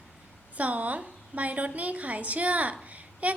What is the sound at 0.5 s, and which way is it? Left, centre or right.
A woman's voice, right.